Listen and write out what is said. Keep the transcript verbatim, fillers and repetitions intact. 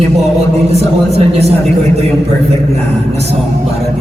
Niyo po ako dito sa concert niyo, sabi ko ito yung perfect na, na song para.